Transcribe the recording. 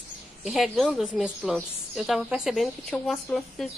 E regando as minhas plantas. Eu estava percebendo que tinha algumas plantas